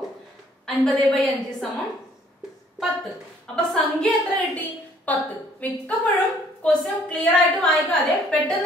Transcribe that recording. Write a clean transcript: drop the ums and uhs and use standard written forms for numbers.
50/5 സമം 10. അപ്പൊ സംഖ്യ എത്ര കിട്ടി? 10. മിക്കപ്പോഴും ക്വസ്റ്റ്യൻ ക്ലിയർ ആയിട്ട് വായിക്കാതെ പെട്ടെന്ന്.